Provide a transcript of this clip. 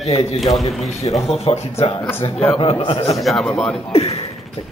Shades, y'all give me shit all the fucking time. So. Yep. I got my body.